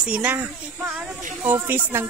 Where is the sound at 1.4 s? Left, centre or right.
Right.